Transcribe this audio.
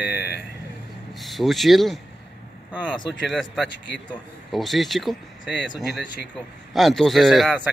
Suchil. No, Suchil está chiquito. ¿O sí, chico? Sí, Suchil es chico. Ah, entonces. ¿Qué será?